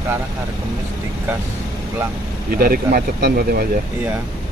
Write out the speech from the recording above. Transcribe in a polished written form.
Sekarang hari Kamis digas pulang. Hindari kemacetan berarti Mas ya? Iya.